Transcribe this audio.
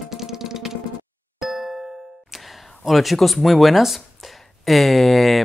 Hola chicos, muy buenas.